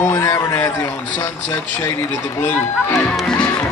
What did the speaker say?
Owen Abernathy on Sunset Shady to the blue.